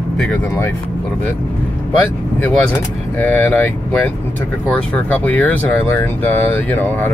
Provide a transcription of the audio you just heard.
Bigger than life a little bit. But it wasn't, and I went and took a course for a couple of years, and I learned, you know, how to